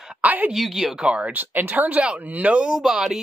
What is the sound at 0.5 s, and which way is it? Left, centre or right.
Speech, centre.